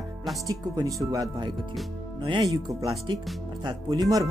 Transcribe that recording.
प्लास्टिकको पनि सुरुवात भएको थियो। नयाँ युगको प्लास्टिक अर्थात् पोलिमर।